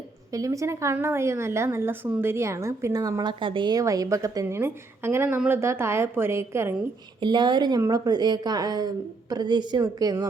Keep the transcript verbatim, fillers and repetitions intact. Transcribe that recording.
വല്യമ്മച്ചിനെ കാണുന്ന വഴിയൊന്നുമല്ല, നല്ല സുന്ദരിയാണ്. പിന്നെ നമ്മളൊക്കെ അതേ വൈബൊക്കെ തന്നെയാണ്. അങ്ങനെ നമ്മളിതാ താഴെ പുരയ്ക്ക് ഇറങ്ങി. എല്ലാവരും നമ്മളെ പ്രതീക്ഷിച്ച് നിൽക്കുകയായിരുന്നു.